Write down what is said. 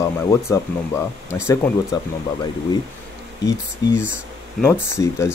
My WhatsApp number, my second WhatsApp number, by the way, it is not saved. As